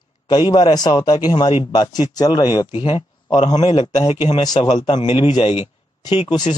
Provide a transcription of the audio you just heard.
कई बार ऐसा होता है कि हमारी बातचीत चल रही होती है और हमें लगता है कि हमें सफलता मिल भी जाएगी, ठीक उसी।